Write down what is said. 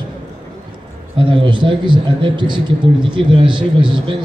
Αναγνωστάκης, ανέπτυξη και πολιτική δράση βασισμένη.